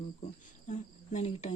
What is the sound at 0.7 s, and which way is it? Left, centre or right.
Cricket, left.